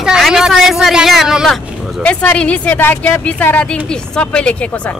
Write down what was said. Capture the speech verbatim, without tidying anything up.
हामीसँग यसरी यहाँ हेर्नु ल, यसरी निषेधाज्ञा विचाराधीन सबै लेखेको छ।